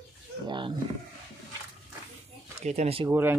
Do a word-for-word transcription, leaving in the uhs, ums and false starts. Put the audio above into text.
Yan. Kita na siguro.